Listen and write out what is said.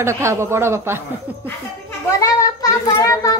ଡକା ହବ, ବଡ଼ ବାପା। ବଡ଼ ବାପା, ବଡ଼।